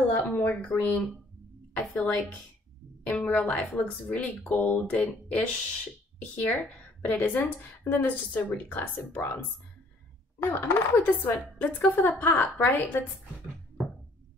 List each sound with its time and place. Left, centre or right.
0.1 s a woman's voice: left
10.4 s a woman's voice: left